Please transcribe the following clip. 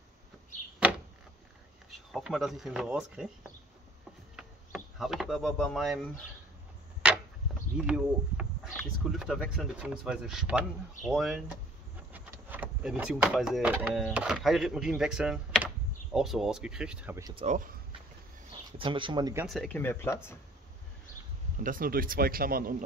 Ich hoffe mal, dass ich den so rauskriege. Habe ich aber bei meinem Video Viskolüfter wechseln bzw. Spannrollen bzw. Keilrippenriemen wechseln auch so rausgekriegt. Habe ich jetzt auch. Jetzt haben wir schon mal eine ganze Ecke mehr Platz. Und das nur durch zwei Klammern unten.